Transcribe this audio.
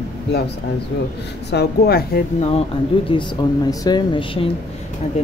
blouse as well. So I'll go ahead now and do this on my sewing machine, and then.